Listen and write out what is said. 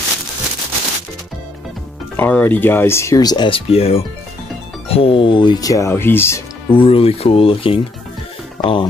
Alrighty guys, here's Espio. Holy cow, he's really cool looking.